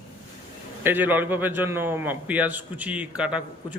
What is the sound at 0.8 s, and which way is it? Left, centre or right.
A man's voice, centre.